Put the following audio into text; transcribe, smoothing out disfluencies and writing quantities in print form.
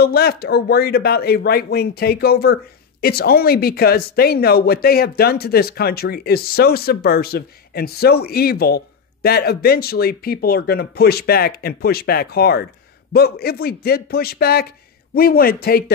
The left are worried about a right-wing takeover. It's only because they know what they have done to this country is so subversive and so evil that eventually people are going to push back and push back hard. But if we did push back, we wouldn't take